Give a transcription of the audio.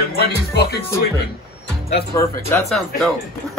When he's fucking sleeping. That's perfect. That sounds dope.